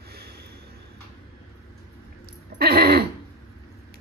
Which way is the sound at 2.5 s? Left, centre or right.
Right.